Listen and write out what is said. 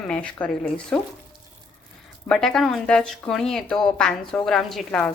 Mesh કરી લઈશું. બટાકાનો અંદાજ ગણીએ તો 500 ગ્રામ જેટલા.